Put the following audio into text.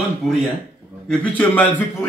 Pour rien. Et puis tu es mal vu pour